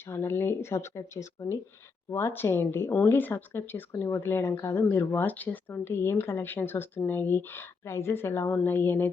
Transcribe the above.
ఛానల్ని సబ్స్క్రైబ్ చేసుకొని వాచ్ చేయండి. ఓన్లీ సబ్స్క్రైబ్ చేసుకుని వదిలేయడం కాదు, మీరు వాచ్ చేస్తుంటే ఏం కలెక్షన్స్ వస్తున్నాయి, ప్రైజెస్ ఎలా ఉన్నాయి అనేది.